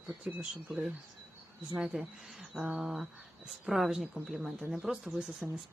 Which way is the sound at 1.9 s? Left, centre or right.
Right.